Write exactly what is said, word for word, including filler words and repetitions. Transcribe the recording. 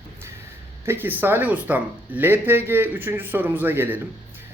Peki Salih Ustam, L P G üçüncü sorumuza gelelim.